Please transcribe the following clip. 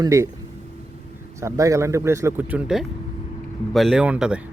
ఉండి సరదాగా ఎలాంటి ప్లేస్లో కూర్చుంటే భలే ఉంటుంది.